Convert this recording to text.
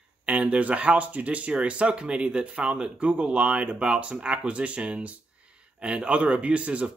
And there's a House Judiciary Subcommittee that found that Google lied about some acquisitions and other abuses of